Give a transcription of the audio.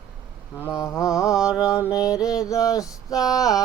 মহরমের 10।